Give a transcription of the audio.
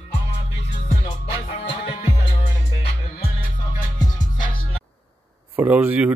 All my bitches in a bus. I run with that bitch like a running back. And money talk, I get you touched. For those of you who